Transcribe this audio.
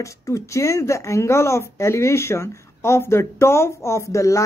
To change the angle of elevation of the top of the